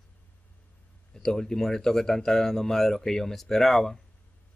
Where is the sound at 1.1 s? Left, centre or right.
Centre.